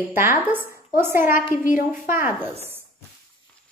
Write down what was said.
Deitadas ou será que viram fadas?